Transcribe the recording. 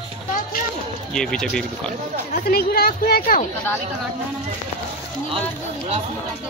ये विजय भैया की दुकान। नहीं गुड़ा।